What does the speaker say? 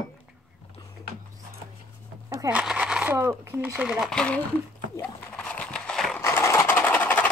Okay, so can you shake it up for me? Yeah.